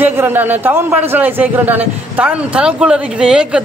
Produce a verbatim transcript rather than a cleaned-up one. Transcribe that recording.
சேர்க்கிறேன்டானே, down பாடசாலை சேர்க்கிறேன்டானே, தான் தனக்குள்ள இருக்கிற ஏக்க.